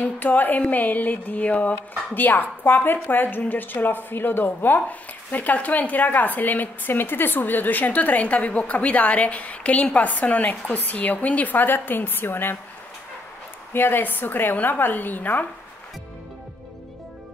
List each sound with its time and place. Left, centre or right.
0.0 s a woman's voice: left
13.7 s a woman's voice: left